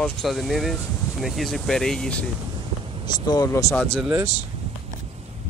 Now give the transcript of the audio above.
Κωνσταντινίδης συνεχίζει η περιήγηση στο Λος Άντζελες.